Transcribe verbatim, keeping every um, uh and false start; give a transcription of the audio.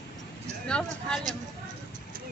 No, jálem.